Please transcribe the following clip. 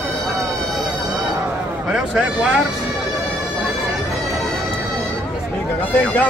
Pareu-se, quarts. Vinga, agafem cap.